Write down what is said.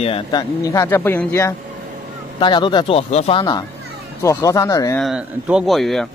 但你看这步行街，大家都在做核酸呢，做核酸的人多过于。